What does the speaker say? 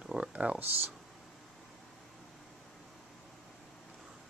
Or else.